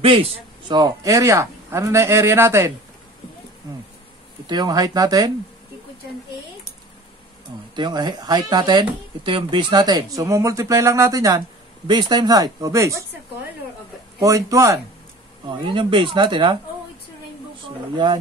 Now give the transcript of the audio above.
Base. So, area. Ano na yung area natin? Ito yung height natin. Oh, ito yung height natin. Ito yung base natin. So, multiply lang natin yan. Base times height. O, base. What's the color of 0.1. Oh, yun yung base natin, ha. Oh, it's a rainbow. So, yan.